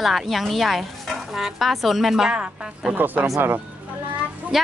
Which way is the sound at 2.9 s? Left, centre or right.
Right.